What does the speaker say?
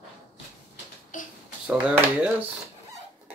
So there he is.